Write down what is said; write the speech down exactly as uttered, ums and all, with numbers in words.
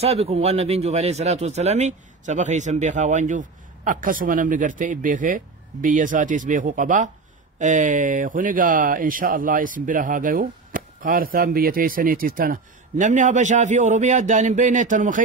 Saabikum waan nabiin juuf alayhi salaatu wassalaami saba keessan beekaa waan juuf, akkasuma namni gartee beekee biyya isaatiis beekuu qabaa. Kun egaa insha Allah isin bira haa gayu. Kaartaan biyya teessaniitis tana. Namni Habashaa fi Oromiyaa addaan hin beekne tanuma.